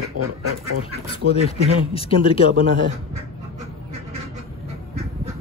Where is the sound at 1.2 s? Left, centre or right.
Right.